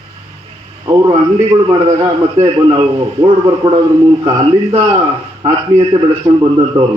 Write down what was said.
ಅವರು ಅಂಗಡಿಗಳು ಮಾಡಿದಾಗ ಮತ್ತೆ ನಾವು ಬೋರ್ಡ್ ಬರ್ಕೊಡೋದ್ರ ಮೂಲಕ ಅಲ್ಲಿಂದ ಆತ್ಮೀಯತೆ ಬೆಳೆಸ್ಕೊಂಡು ಬಂದಂಥವ್ರು.